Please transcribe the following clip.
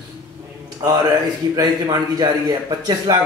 और इसकी price demand की जा रही है 25 लाख।